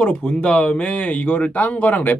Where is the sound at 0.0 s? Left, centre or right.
Centre.